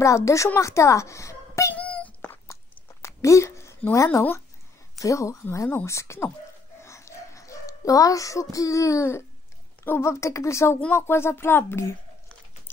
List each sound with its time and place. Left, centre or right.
0.0 s a child's voice: left
1.7 s wail: centre
2.4 s chewing: left
3.9 s a child's voice: left
6.8 s a sound: left
9.8 s a child's voice: left